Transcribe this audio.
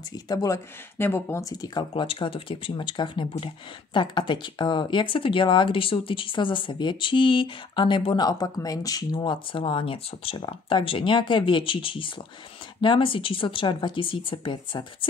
Tabulek nebo pomocí té kalkulačky, ale to v těch přijímačkách nebude. Tak a teď, jak se to dělá, když jsou ty čísla zase větší, anebo naopak menší, 0, něco třeba. Takže nějaké větší číslo. Dáme si číslo třeba 2500. Chci